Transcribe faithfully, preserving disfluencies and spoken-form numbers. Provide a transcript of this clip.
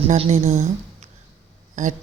నేను.